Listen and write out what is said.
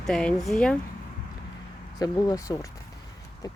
Гортензія. Забула сорт.